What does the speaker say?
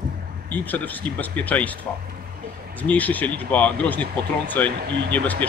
I przede wszystkim bezpieczeństwa. Zmniejszy się liczba groźnych potrąceń i niebezpiecznych.